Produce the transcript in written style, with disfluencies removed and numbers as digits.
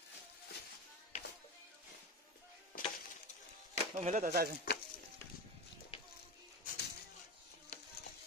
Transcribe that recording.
Nom hello ta sa.